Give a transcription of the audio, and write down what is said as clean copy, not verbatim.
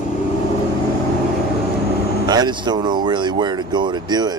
I just don't know really where to go to do it.